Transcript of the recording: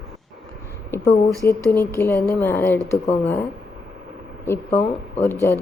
இப்போ ஊசியை துணி கீழேருந்து மேலே எடுத்துக்கோங்க. இப்போ ஒரு.